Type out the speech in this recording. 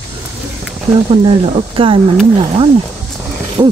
Phía bên đây là ớt cay mà nó nhỏ nè. Ui.